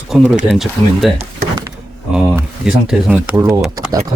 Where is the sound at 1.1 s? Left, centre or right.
Centre.